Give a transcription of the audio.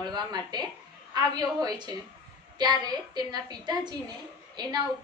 મળવા માટે આવ્યો હોય છે, ત્યારે તેમના પિતાજીને એના.